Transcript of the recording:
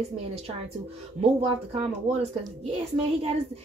This man is trying to move off the calmer waters because, yes, man, he got his.